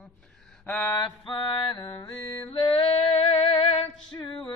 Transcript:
I finally let you.